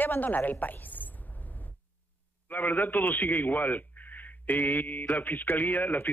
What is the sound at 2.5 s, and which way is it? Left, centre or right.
A man's voice, left.